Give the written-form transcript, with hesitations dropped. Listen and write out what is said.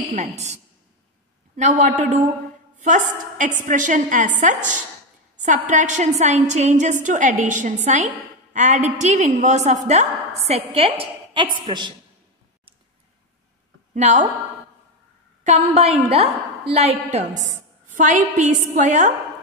Statement. Now what to do? First expression as such, subtraction sign changes to addition sign, additive inverse of the second expression. Now combine the like terms. 5p square.